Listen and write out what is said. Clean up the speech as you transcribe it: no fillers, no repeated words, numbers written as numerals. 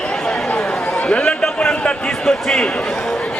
నల్ల డబ్బునంతా తీసుకొచ్చి.